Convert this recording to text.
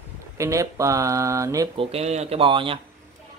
Cái nếp của cái bo nha.